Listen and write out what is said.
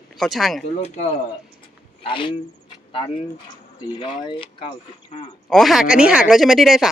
เขาชั่งอะ ตัวรถก็ตัน 495 อ๋อหักอันนี้หักแล้วใช่ไหมที่ได้